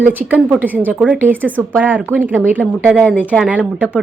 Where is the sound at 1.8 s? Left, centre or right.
Right.